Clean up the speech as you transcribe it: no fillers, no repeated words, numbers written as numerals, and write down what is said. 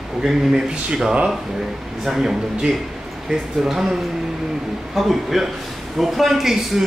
고객님의 PC가 이상이 없는지 테스트를 하고 있고요. 요 프라임 케이스.